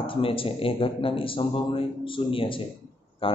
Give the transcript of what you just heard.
આથમે છે એ ઘટનાની સંભાવના શૂન્ય છે. કારણ.